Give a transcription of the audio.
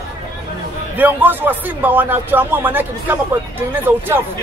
Viongozi wa Simba wanachoamua manake ni kama kwa kutengeneza uchafu.